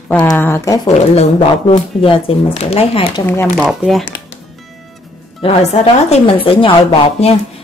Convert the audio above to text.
và cái lượng bột luôn. Bây giờ thì mình sẽ lấy 200g bột ra. Rồi sau đó thì mình sẽ nhồi bột nha.